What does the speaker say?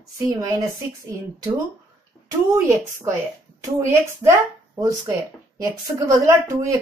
C minus 6 into 2x square, 2x the whole square. எக்ஸுக்கு பதிலாக 2x.